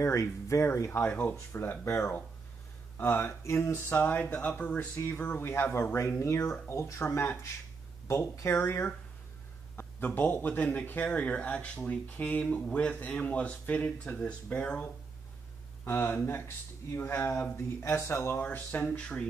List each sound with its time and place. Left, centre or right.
0.0 s speech: left
0.9 s a man's voice: left
3.0 s a man's voice: left
4.7 s a man's voice: left
15.8 s speech: left
18.4 s a man's voice: left